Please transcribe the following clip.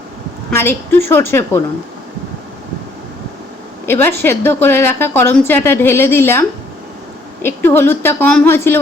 আর একটু সর্ষে ফোড়ন। এবার সেদ্ধ করে রাখা করমচাটা ঢেলে দিলাম। একটু হলুদটা কম হয়েছিল।